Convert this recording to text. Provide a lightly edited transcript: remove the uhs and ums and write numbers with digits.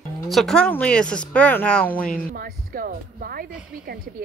So currently it's a spirit Halloween. Must go. By this weekend to be.